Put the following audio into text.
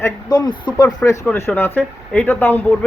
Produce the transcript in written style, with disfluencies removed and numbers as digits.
একদম super fresh condition আছে। এইটার দাম পড়বে।